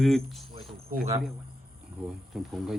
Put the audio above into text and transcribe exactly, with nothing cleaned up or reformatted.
มวยถูกคู่ครับ โอ้โหจนผมก็